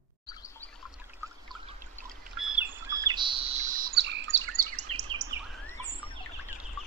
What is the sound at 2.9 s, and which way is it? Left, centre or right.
Chirp, centre.